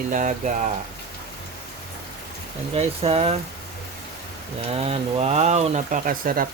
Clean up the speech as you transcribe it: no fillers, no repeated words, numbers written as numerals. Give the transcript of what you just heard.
Nilaga. Yan guys ha. Yan, wow, napakasarap.